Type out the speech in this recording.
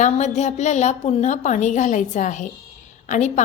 यामध्ये आपल्याला पुन्हा पाणी घालायचं आहे आणि.